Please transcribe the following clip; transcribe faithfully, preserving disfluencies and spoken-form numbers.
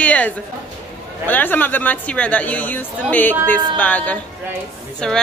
Yes. What are some of the material that you use to make this bag? Rice. So.